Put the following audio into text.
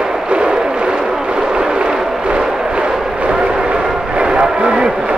110。